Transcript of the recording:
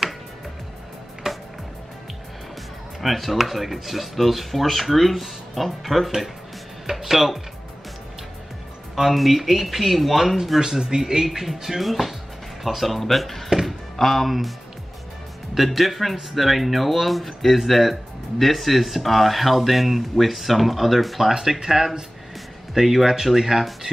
All right, so it looks like it's just those four screws. Oh, perfect. So on the AP1s versus the AP2s, toss that on the bed. The difference that I know of is that this is held in with some other plastic tabs that you actually have